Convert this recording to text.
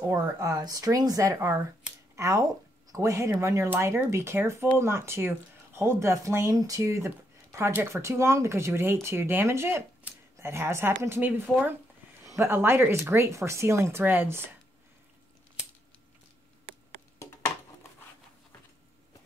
Or strings that are out, go ahead and run your lighter. Be careful not to hold the flame to the project for too long because you would hate to damage it. That has happened to me before. But a lighter is great for sealing threads.